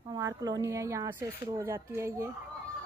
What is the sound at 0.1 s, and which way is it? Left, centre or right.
Speech, centre.